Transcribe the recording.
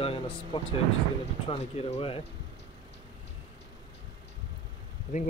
I'm going to spot her and she's going to be trying to get away. I think.